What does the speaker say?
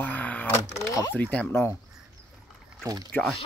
វ top 3តែម្ដងចូលចាក់។